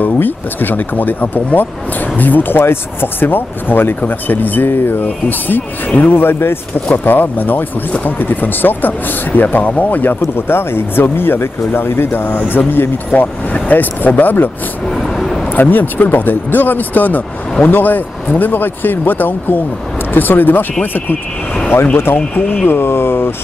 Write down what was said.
Oui, parce que j'en ai commandé un pour moi. Vivo 3S, forcément, parce qu'on va les commercialiser aussi. Les nouveaux Vibe S, pourquoi pas. Maintenant, il faut juste attendre que les téléphones sortent. Et apparemment, il y a un peu de retard. Et Xiaomi, avec l'arrivée d'un Xiaomi Mi 3S probable, a mis un petit peu le bordel. De Ramiston, on aimerait créer une boîte à Hong Kong. Quelles sont les démarches et combien ça coûte? Alors, une boîte à Hong Kong,